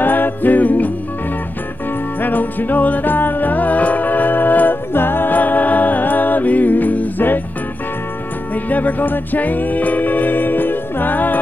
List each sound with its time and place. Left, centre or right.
0.0 s jingle bell: left
2.2 s music: left
8.6 s music: left